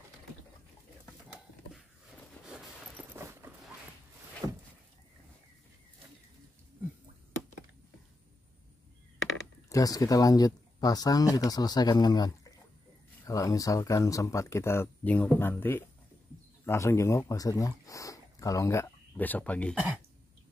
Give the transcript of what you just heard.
Guys, kita lanjut pasang, kita selesaikan kan. Kalau misalkan sempat kita jenguk nanti, langsung jenguk maksudnya. Kalau enggak, besok pagi.